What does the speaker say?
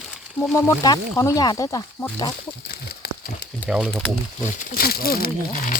มดกัด ขออนุญาตเด้อจ้ะ มดกัด เป็นแถวเลยครับผม เบิ่ง